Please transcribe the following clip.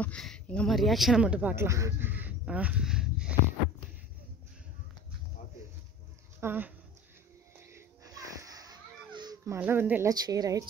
எங்கள் அம்மா ரியாக்ஷனை மட்டும் பார்க்கலாம். ஆ ஆ மழை வந்து எல்லாம் சேர் ஆயிடுச்சு.